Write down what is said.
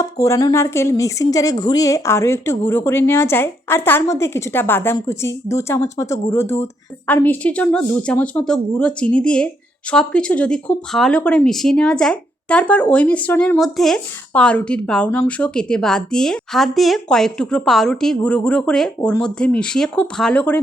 কোরানো নারকেল মিক্সিং জারে ঘুরিয়ে আরও একটু গুঁড়ো করে নেওয়া যায়। আর তার মধ্যে কিছুটা বাদাম কুচি, 2 চামচ মতো গুঁড়ো দুধ আর মিষ্টির জন্য 2 চামচ মতো গুঁড়ো চিনি দিয়ে সব কিছু যদি খুব ভালো করে মিশিয়ে নেওয়া যায়, তারপর ওই মিশ্রণের মধ্যে পাউরুটির ব্রাউন অংশ কেটে বাদ দিয়ে হাত দিয়ে কয়েক টুকরো পাউরুটি গুঁড়ো গুঁড়ো করে ওর মধ্যে মিশিয়ে খুব ভালো করে।